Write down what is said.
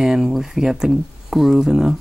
And if you got the groove in the